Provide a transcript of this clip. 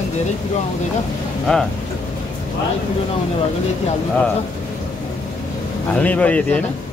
धेरै पिरो आउँदैन। धेरै पिरो नहुने भएकोले यति हाल्नुपर्छ। हाल्नै पऱ्यो यति, होइन?